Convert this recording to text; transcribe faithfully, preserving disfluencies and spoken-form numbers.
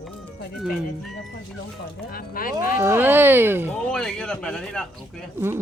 ค่อยได้แปดนาทีแล้วค่อยไปลงก่อนเด้อ ไปไป เฮ้ย โอ้ยอย่างเงี้ยละแปดนาทีละโอเค อืม